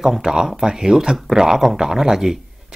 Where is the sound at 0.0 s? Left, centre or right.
Centre.